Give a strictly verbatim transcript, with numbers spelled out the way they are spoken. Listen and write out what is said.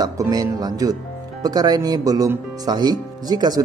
Komen lanjut. Perkara ini belum sahih. Jika sudah